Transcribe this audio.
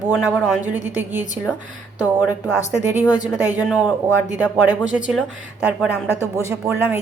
বোন আবার অঞ্জলি দিতে গিয়েছিল, তো ওর একটু আসতে দেরি হয়েছিল, তাই জন্য ও আর দিদা পরে বসেছিল। তারপরে আমরা তো বসে পড়লাম। এই।